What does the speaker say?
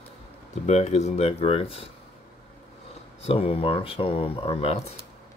The back isn't that great. Some of them are, some of them are not.